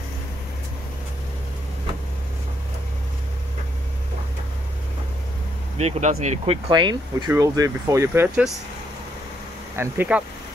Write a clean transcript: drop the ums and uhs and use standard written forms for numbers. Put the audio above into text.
Vehicle does need a quick clean, which we will do before your purchase and pick up.